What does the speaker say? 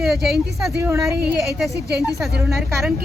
जयंती साजरी होणार आहे, ही ऐतिहासिक जयंती साजरी होणार आहे, कारण की.